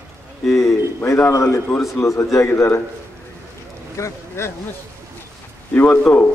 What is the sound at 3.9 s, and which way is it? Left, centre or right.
Speech, left.